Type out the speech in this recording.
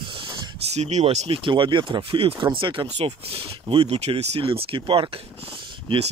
7-8 километров. И в конце концов выйду через Силинский парк. Если